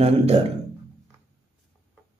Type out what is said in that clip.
नंतर.